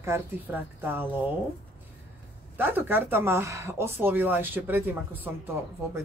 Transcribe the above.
Karty fraktálov. Táto karta ma oslovila ešte predtým, ako som to vôbec